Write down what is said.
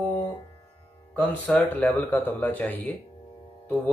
Concert level का तबला चाहिए तो वो।